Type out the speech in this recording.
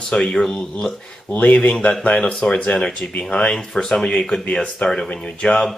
So you're leaving that Nine of Swords energy behind. For some of you, it could be a start of a new job.